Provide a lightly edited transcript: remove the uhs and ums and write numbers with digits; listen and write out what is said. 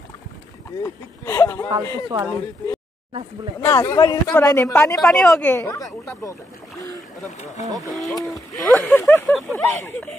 ফাল্টু ছোৱালী। নাচ বোলে। নাচ, মই ৰিলচ বনাই দিম। পানী পানী हो गए।